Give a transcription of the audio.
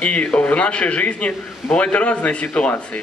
И в нашей жизни бывают разные ситуации.